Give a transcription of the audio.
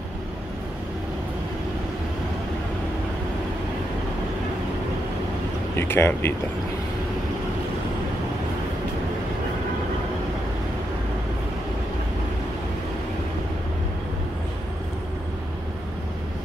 You can't beat that.